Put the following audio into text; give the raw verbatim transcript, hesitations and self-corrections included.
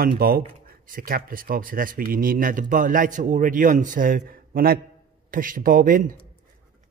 One bulb, it's a capless bulb, so that's what you need. Now the lights are already on, so when I push the bulb in,